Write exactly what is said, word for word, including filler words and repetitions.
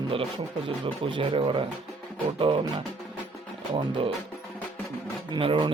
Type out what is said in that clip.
ಲಕ್ಷ್ಮಣ ಪೂಜಾರಿ ಅವರ ಫೋಟೋವನ್ನು ಒಂದು ಮೆರವಣಿಗೆ.